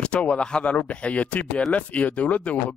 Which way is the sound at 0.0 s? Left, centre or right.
Left.